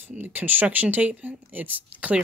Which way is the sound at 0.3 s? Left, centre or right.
Right.